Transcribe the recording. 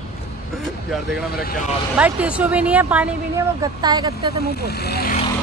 यार देखना मेरा क्या हाल है। भाई टिश्यू भी नहीं है, पानी भी नहीं है, वो गत्ता है, गत्ते से मुंह पोंछ ले।